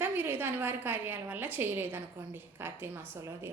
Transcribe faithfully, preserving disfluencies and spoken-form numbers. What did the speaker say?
మీరు ఏదో అనివార్య కార్యాల వల్ల చేయలేదనుకోండి కార్తీక మాసంలో.